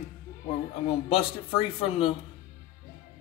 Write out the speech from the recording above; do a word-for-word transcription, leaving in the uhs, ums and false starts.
Well, I'm gonna bust it free from the